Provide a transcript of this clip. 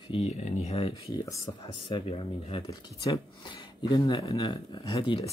في نهاية في الصفحة السابعة من هذا الكتاب. إذا هذه.